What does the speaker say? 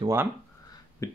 One.